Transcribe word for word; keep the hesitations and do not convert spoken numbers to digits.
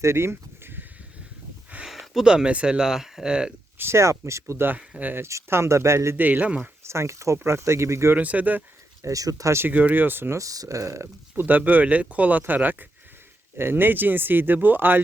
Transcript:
Göstereyim. Bu da mesela e, şey yapmış, bu da e, tam da belli değil ama sanki toprakta gibi görünse de e, şu taşı görüyorsunuz. E, bu da böyle kol atarak e, ne cinsiydi bu?